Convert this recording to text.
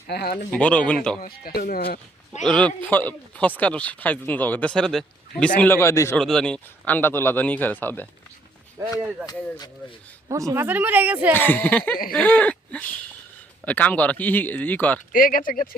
বড় হবেন তো। ফসকার খাইতে যাও দে, ছেড়ে দে, বিসমিল্লাহ কয়ে দিস, ওটা জানি আন্ডা তোলা জানি করে সাও দে। মাঝারি মরে গেছে। কাম কর, কি ই কর। এ গেছে গেছে।